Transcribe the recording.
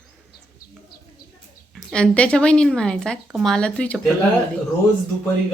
आणि त्याच्या बहिणीने म्हणायचा का मला तुझी चप्पल त्याला घालू दे. रोज दुपारी.